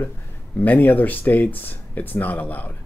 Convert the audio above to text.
Many other states, it's not allowed.